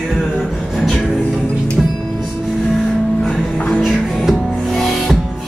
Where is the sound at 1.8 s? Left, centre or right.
Centre.